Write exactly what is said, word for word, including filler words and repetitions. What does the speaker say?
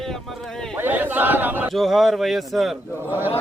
Johar YSR.